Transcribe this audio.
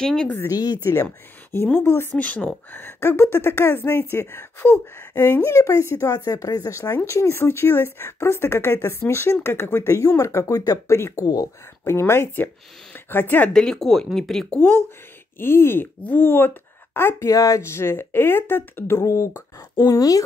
К зрителям. И ему было смешно. Как будто такая, знаете, фу, нелепая ситуация произошла, ничего не случилось, просто какая-то смешинка, какой-то юмор, какой-то прикол, понимаете? Хотя далеко не прикол. И вот, опять же, этот друг, у них